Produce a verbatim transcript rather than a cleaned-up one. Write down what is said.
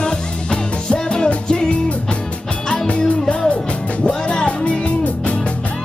Seventeen, and you know what I mean.